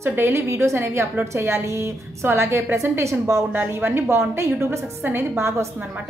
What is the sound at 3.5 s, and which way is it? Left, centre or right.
A woman's voice, right.